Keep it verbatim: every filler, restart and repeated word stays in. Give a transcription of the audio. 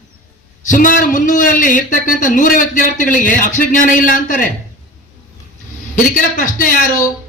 ಸುಮಾರು ಮುನ್ನೂರಲ್ಲಿ ಇರ್ತಕ್ಕಂಥ ನೂರೈವತ್ತು ವಿದ್ಯಾರ್ಥಿಗಳಿಗೆ ಅಕ್ಷರಜ್ಞಾನ ಇಲ್ಲ ಅಂತಾರೆ. ಇದಕ್ಕೆಲ್ಲ ಪ್ರಶ್ನೆ ಯಾರು?